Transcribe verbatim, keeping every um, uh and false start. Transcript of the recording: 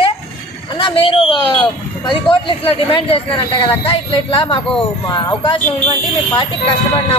అన్న మీరు పది కోట్లు ఇట్లా డిమాండ్ చేసినారంట కదక్క, ఇట్లా ఇట్లా మాకు అవకాశం ఇవ్వండి, మేము పార్టీకి కష్టపడినాము.